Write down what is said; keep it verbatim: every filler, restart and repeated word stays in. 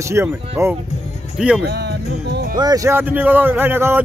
C M है, P M है, तो ऐसे आदमी को तो रहने का।